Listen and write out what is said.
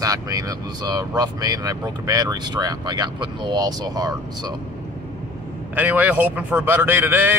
Stock main. It was a rough main, and I broke a battery strap. I got put in the wall so hard. So anyway, hoping for a better day today.